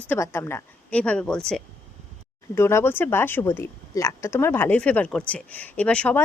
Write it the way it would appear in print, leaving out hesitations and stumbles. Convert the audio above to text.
বুঝতে পারতাম না, এইভাবে বলছে। ডোনা বলছে, বা শুভদীপ, লাকটা তোমার ভালোই ফেভার করছে। এবার সবাই।